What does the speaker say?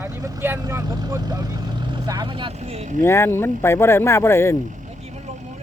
อันนี้มันแกนย้อนผมคนเอาดินผู้สามายัดนี่ แม่นมันไปบ่ได้มันมาบ่ได้เอง เมื่อกี้มันลงมา